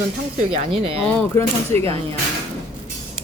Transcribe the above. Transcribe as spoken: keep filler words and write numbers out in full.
탕수육이 아니네. 어, 그런 탕수육이 아니야.